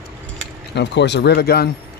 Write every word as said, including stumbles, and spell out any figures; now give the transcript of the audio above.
And of course a rivet gun.